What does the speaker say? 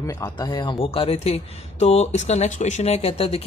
में आता है, हम वो कर रहे थे। तो इसका नेक्स्ट क्वेश्चन है, कहता है देखिए।